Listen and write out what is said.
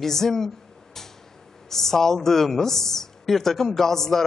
Bizim saldığımız bir takım gazlar.